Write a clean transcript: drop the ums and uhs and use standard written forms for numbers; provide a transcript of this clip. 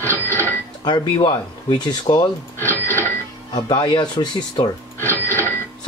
RB1, which is called a bias resistor.